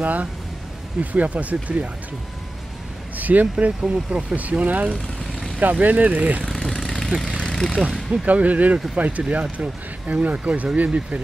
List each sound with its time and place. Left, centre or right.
0.0 s speech: right
3.2 s speech: right
6.7 s vehicle: centre
7.1 s speech: centre
7.3 s vehicle: centre
8.3 s speech: right